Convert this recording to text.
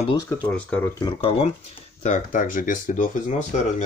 Блузка тоже с коротким рукавом. Так, также без следов износа, размер.